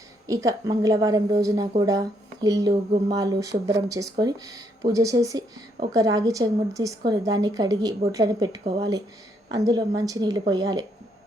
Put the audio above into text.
ఇక మంగళవారం రోజున కూడా ఇల్లు గుమ్మాలు శుభ్రం చేసుకొని పూజ చేసి ఒక రాగి చెంబును తీసుకొని దాన్ని కడిగి బొట్లను పెట్టుకోవాలి. అందులో మంచినీళ్ళు పోయాలి.